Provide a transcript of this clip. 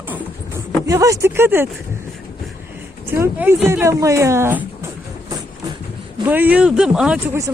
Yavaş, dikkat et. Çok güzel ama ya. Bayıldım. Aa, çok hoşuma.